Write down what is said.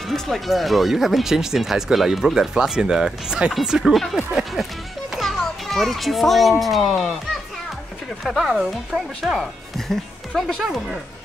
Looks like that. Bro, you haven't changed since high school. Like, you broke that flask in the science room. What did you find? 这个太大了，我们装不下，装不下，宝贝儿。